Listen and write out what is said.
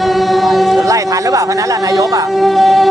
ไล่ทันหรือเปล่าคนนั้นล่ะนายกอ่ะ